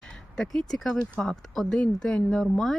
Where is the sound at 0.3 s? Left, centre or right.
Centre.